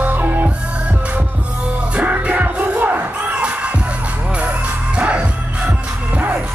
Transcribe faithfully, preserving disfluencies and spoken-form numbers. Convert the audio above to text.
Turn down for what? What? Hey! Hey!